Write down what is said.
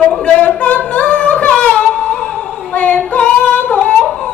Cũng được đất nước không, em có cũng.